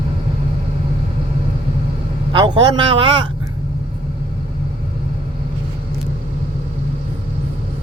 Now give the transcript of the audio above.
เอาค้อนมาวะ